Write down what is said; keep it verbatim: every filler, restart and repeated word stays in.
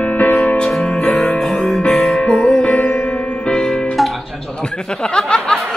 盡量去彌補。啊，唱錯咗。